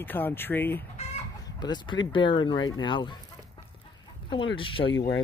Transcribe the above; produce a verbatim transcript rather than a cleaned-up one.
Pecan tree, but it's pretty barren right now. I wanted to show you where I